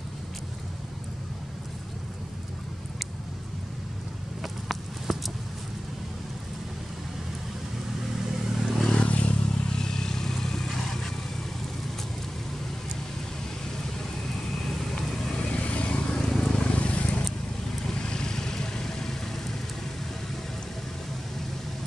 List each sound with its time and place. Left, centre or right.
4.4 s a sound: centre
8.6 s vehicle: centre
8.9 s vehicle: left
9.8 s vehicle: centre
15.0 s vehicle: centre
17.8 s vehicle: centre